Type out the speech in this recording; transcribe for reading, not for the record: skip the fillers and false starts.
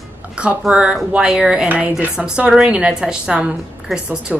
copper wire, and I did some soldering and I attached some crystals to